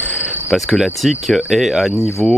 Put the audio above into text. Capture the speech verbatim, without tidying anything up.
Parce que la tique est à niveau